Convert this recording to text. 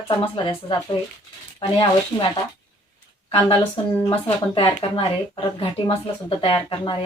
मसाला जास्त जातोय, पण यावर्षी मी आता कांदा लसूण मसाला पण तयार करणार आहे, परत घाटी मसालासुद्धा तयार करणार आहे.